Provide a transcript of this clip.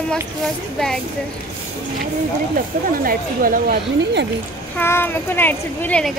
मस्त मस्त बैग्स है। अरे, इधर एक लगता था ना नाइट सूट वाला, वो आदमी नहीं है अभी। हाँ, मेरे को नाइट सूट भी लेने का।